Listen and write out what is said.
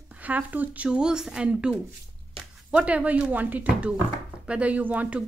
Have to choose and do whatever you wanted to do, whether you want to